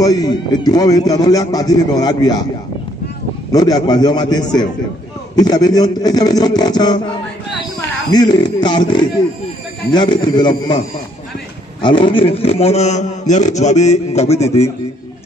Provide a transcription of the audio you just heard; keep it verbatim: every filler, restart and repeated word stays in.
Yi eduwɔ be ta no lé akpavi le me wòla ɖuia. No ɖe akpavi ma te se o. Efia be míawo efia be míawo ŋutɔ tsã mi le tardé míabe développement alo mi le xe mɔ na míabe dua be ŋgɔgbe dede.